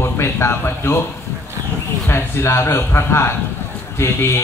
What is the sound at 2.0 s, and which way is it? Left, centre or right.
A man's voice, left.